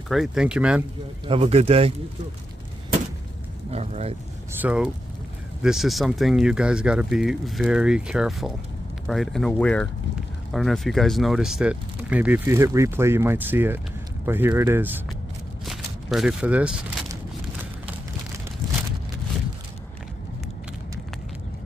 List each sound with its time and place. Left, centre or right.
0.1 s speech: centre
1.2 s speech: right
3.7 s speech: right
4.5 s speech: centre
15.6 s a sound: centre